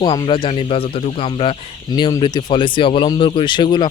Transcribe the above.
আমরা জানি বা যতটুকু আমরা নিয়ম রীতি পলিসি অবলম্বন করি সেগুলো।